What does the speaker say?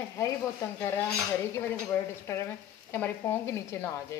है ही बहुत तंग कर रहा है, हम हरे की वजह से बड़े डिस्टर्ब है कि हमारे पाँव के नीचे ना आ जाए।